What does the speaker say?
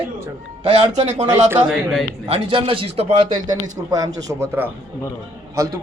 काही अडचण आहे कोणाला आता? आणि ज्यांना शिस्त पाळता येईल त्यांनीच कृपया आमच्या सोबत राहा. बरोबर. फालतू.